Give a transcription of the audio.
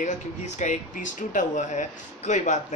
क्योंकि इसका एक पीस टूटा हुआ है, कोई बात नहीं।